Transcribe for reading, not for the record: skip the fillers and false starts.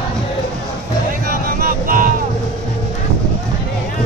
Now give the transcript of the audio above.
Venga, mamá.